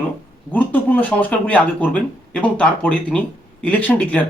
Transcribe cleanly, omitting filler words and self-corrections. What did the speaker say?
গুরুত্বপূর্ণ সংস্কারগুলি আগে করবেন এবং তারপরে তিনি ইলেকশন ডিক্লেয়ার।